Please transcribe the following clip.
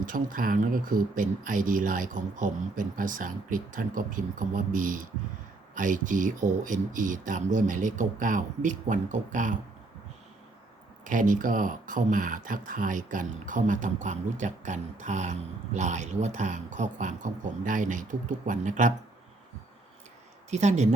ช่องทางนั่นก็คือเป็น ID Line ของผมเป็นภาษาอังกฤษท่านก็พิมพ์คำว่า BIGONE ตามด้วยหมายเลข 99 Big 1 99 แค่นี้ก็เข้ามาทักทายกัน เข้ามาทำความรู้จักกันทาง Line หรือว่าทางข้อความของผมได้ในทุกๆวันนะครับ ที่ท่านเห็น